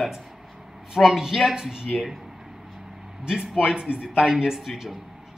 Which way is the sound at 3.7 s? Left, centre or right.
Right.